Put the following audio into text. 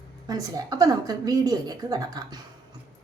മനസ്സിലായി? അപ്പോൾ നമുക്ക് വീഡിയോയിലേക്ക് കടക്കാം.